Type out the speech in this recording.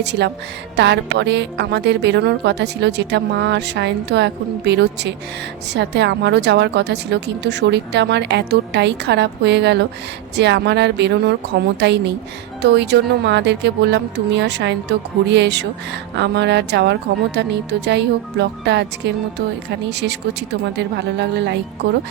ছিলাম। তারপরে আমাদের বেরোনোর কথা ছিল, যেটা মা আর সায়ন্ত এখন বেরোচ্ছে, সাথে আমারও যাওয়ার কথা ছিল, কিন্তু শরীরটা আমার এতটাই খারাপ হয়ে গেল যে আমার আর বেরোনোর ক্ষমতাই নেই। তো ওই জন্য মাদেরকে বললাম তুমি আর সায়ন্ত ঘুরিয়ে এসো, আমার আর যাওয়ার ক্ষমতা নেই। তো যাই হোক, ব্লগটা আজকের মতো এখানেই শেষ করছি। তোমাদের ভালো লাগলে লাইক করো।